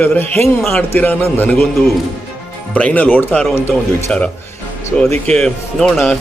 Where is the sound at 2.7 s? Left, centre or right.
Left.